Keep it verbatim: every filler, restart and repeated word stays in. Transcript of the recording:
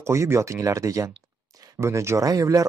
Qo'yib yotinglar degan. Buni Jo'rayevlar.